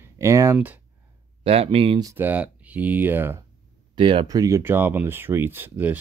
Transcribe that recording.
And that means that he did a pretty good job on the streets this